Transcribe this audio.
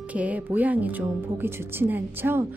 이렇게 모양이 좀 보기 좋진 않죠?